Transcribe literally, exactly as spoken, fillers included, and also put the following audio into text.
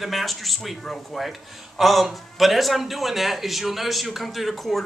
The master suite real quick. Um, but as I'm doing that, as you'll notice, you'll come through the corridor.